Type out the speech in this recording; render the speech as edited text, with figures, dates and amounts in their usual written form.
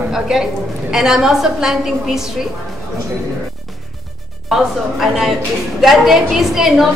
Okay? And I'm also planting peace tree. Also, and that day, peace day, no.